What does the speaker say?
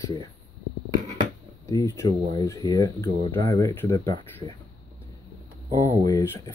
These two wires here go direct to the battery. Always